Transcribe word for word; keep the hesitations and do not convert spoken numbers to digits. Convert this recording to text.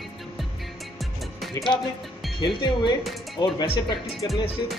देखा आपने, खेलते हुए और वैसे प्रैक्टिस करने से।